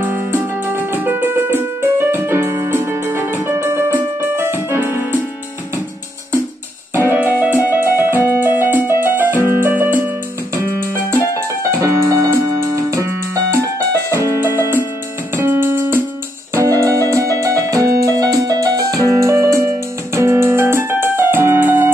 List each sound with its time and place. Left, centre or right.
0.0 s music: right
7.0 s keyboard: right
12.7 s music: right
14.4 s music: right
16.5 s keyboard: right
20.2 s music: right